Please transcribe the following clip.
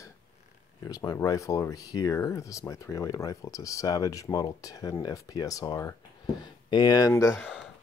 Here's my rifle over here. This is my 308 rifle. It's a Savage Model 10 FPSR. And